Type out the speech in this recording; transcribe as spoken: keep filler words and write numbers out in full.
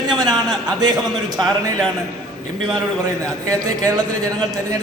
ാണ് അദ്ദേഹം എന്നൊരു ധാരണയിലാണ് എം പിമാരോട് പറയുന്നത്. അദ്ദേഹത്തെ കേരളത്തിലെ ജനങ്ങൾ തെരഞ്ഞെടുത്ത.